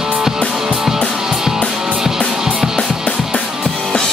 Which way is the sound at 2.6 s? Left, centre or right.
Centre.